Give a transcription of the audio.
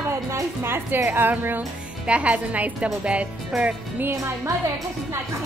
A nice master room that has a nice double bed for me and my mother, because she's not.